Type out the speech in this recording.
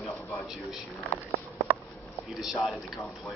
Enough about Juice, you know. He decided to come play.